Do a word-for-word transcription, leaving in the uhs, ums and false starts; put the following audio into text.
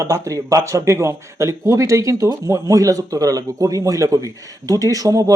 ধাত্রী, বাদশাহ বেগম। তাহলে কবিটাই কিন্তু মহিলা যুক্ত করা লাগবে, কবি মহিলা কবি, দুটি সম।